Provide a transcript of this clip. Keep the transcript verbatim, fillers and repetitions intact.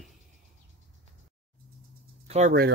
Carburetor.